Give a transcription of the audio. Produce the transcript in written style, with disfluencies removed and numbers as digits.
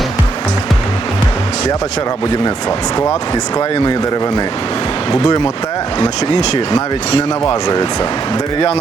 П'ята черга будівництва — склад із склеєної деревини. Будуємо те, на що інші навіть не наважуються. Дерев'яна.